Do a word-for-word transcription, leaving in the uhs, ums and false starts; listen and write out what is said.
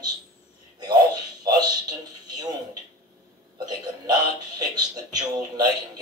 They all fussed and fumed, but they could not fix the jeweled nightingale.